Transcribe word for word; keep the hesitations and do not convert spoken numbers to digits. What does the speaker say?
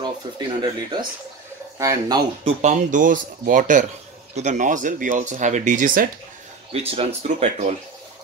Of fifteen hundred liters. And now to pump those water to the nozzle, we also have a D G set which runs through petrol.